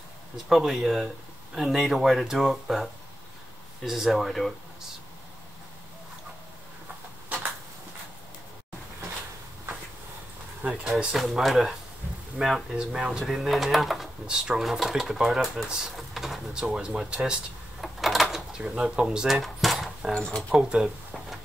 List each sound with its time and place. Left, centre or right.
0.5 s speech: centre
10.6 s speech: centre
11.1 s speech: centre
13.2 s speech: centre
14.2 s speech: centre
16.5 s speech: centre
17.1 s drawer open or close: centre
18.6 s speech: centre
19.2 s drawer open or close: centre
20.1 s speech: centre
20.5 s a sound: centre